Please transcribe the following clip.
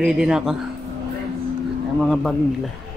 Ready na ako. Ang mga bag nila.